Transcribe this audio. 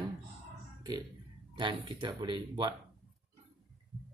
Okey, dan kita boleh buat.